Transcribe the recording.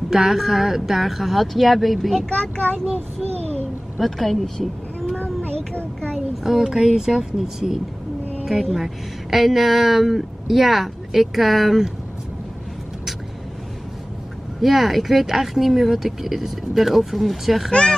Dagen daar gehad. Ja, baby. Ik kan het niet zien. Wat kan je niet zien? Mama, ik kan het niet zien. Oh, kan je jezelf niet zien? Nee. Kijk maar. En ja, ik weet eigenlijk niet meer wat ik daarover moet zeggen.